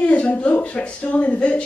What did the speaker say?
Years when blokes were extolling the virtues.